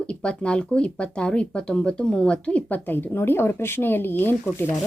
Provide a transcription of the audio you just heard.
24, 26, 29, 30, 25. ನೋಡಿ, ಅವರ ಪ್ರಶ್ನೆಯಲ್ಲಿ ಏನು ಕೊಟ್ಟಿದ್ದಾರೆ.